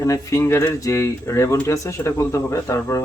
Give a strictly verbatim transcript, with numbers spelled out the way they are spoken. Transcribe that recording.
এখানে ফিঙ্গারের যেই রেবনটি আছে সেটা খুলতে হবে। তারপরে।